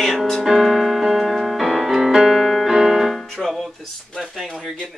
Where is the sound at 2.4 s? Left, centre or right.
Centre.